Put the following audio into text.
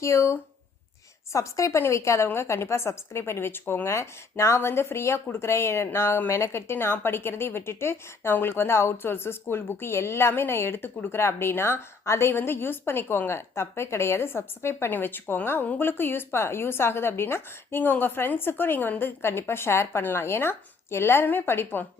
You. Subscribe பண்ணி வைக்காதவங்க கண்டிப்பாக subscribe பண்ணி வச்சுக்கோங்க. நான் வந்து ஃப்ரீயாக கொடுக்குறேன். நான் மெனக்கெட்டு நான் படிக்கிறதையும் விட்டுட்டு நான் உங்களுக்கு வந்து out source, school book எல்லாமே நான் எடுத்து கொடுக்குறேன் அப்படின்னா அதை வந்து யூஸ் பண்ணிக்கோங்க, தப்பே கிடையாது. சப்ஸ்கிரைப் பண்ணி வச்சுக்கோங்க. உங்களுக்கு யூஸ் ஆகுது அப்படின்னா நீங்கள் உங்கள் ஃப்ரெண்ட்ஸுக்கும் நீங்கள் வந்து கண்டிப்பாக ஷேர் பண்ணலாம். ஏன்னா எல்லாருமே படிப்போம்.